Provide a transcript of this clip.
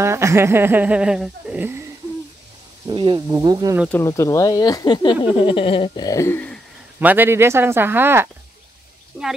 Duh, ieu guguk nutur-nutur wae ya. Mate di dieu sareng saha?